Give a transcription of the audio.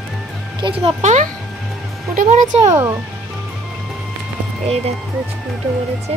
কি আছে বাপ্পা, উঠে পড়েছ? এই দেখো পুচকু উঠে পড়েছে।